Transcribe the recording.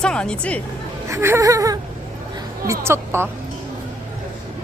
상 아니지? 미쳤다.